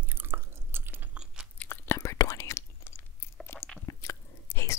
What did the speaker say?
Number 20. Hey,